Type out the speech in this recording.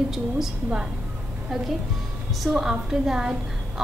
Choose one. Okay, so after that,